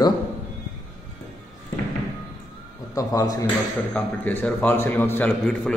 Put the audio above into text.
మొత్తం fall ceiling works తోటి complete చేశారు. Fall ceiling works చాలా బ్యూటిఫుల్.